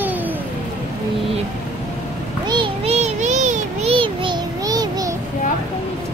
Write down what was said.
Wee. Wee, wee, wee, wee, wee, wee, wee.